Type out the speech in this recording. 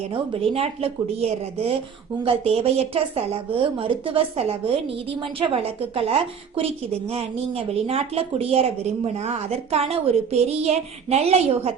வெளிநாட்டில் குடியேறது உங்கள் தேவையற்ற செலவு, மருத்துவ செலவு, நீதிமன்ற வழக்குகளை குறிக்குதுங்க. நீங்க வெளிநாட்டில் குடியேற விரும்பினா அதற்கான ஒரு பெரிய நல்ல யோகத்தை.